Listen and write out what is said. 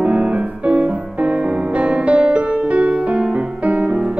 (no speech)